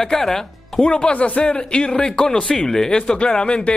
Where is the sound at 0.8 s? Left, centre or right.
Left.